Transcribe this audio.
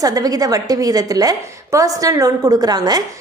வட்டி விகிதத்தில் personal loan கொடுக்குறாங்க.